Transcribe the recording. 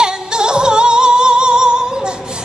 And the home.